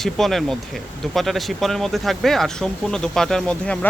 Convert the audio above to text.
শিপনের মধ্যে, দোপাট্টাটা শিপনের মধ্যে থাকবে। আর সম্পূর্ণ দোপাট্টার মধ্যে আমরা